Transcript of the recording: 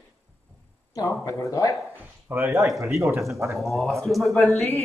Ja, Reichweite 3. Aber ja, ich überlege auch, das sind. Warte, Oh, was du immer überlegst.